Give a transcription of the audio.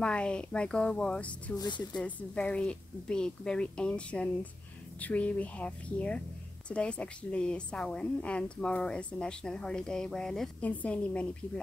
My goal was to visit this very big, very ancient tree we have here. Today is actually Samhain and tomorrow is a national holiday where I live. Insanely many people